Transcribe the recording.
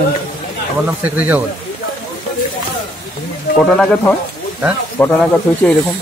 আমার নাম শেখ রেজাউল। কটা নাগাদ হয়? হ্যাঁ, কটা নাগাদ হয়েছে এরকম?